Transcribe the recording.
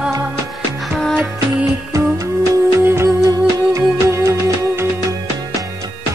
Hatiku.